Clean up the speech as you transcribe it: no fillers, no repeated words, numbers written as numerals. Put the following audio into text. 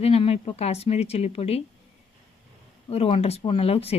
நம்ம இப்போ காஷ்மீரி சில்லி பொடி ஒரு 1.5 ஸ்பூன் அளவுக்கு.